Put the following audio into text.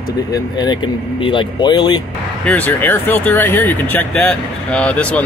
And it can be like oily. Here's your air filter right here. You can check that. This one